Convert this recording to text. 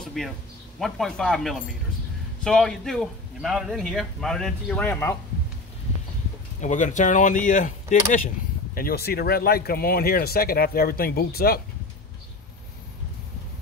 To be a 1.5 millimeters. So all you do, you mount it in here, mount it into your ram mount, and we're going to turn on the ignition, and you'll see the red light come on here in a second after everything boots up.